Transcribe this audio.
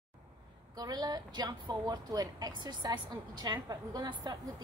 Gorilla jump forward to an exercise on each end, but we're gonna start with